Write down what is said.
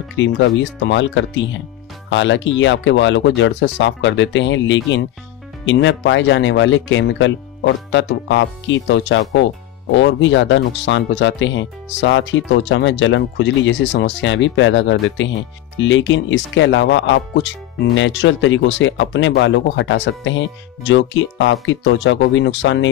Cream का भी इस्तेमाल करती हैं। हालांकि ये आपके बालों को जड़ से साफ कर देते हैं, लेकिन इनमें पाए जाने वाले केमिकल और तत्व आपकी त्वचा को और भी ज़्यादा नुकसान पहुंचाते हैं। साथ ही त्वचा में जलन, खुजली जैसी समस्याएं भी पैदा कर देते हैं। लेकिन इसके अलावा आप कुछ नेचुरल तरीकों से अपने बालों को हटा सकते हैं, जो कि आपकी त्वचा को भी नुकसान नहीं।